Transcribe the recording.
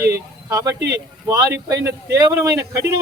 కాబట్టి వారిపైన తీవ్రమైన కఠిన.